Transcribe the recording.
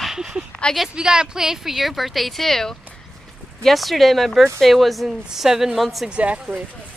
I guess we got a plan for your birthday too. Yesterday, my birthday was in 7 months exactly.